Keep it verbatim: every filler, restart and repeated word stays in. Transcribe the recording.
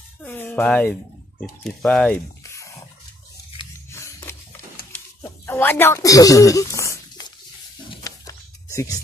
Five. Fifty-five. What? Six.